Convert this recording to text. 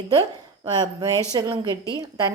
മേശകളും കെട്ടി.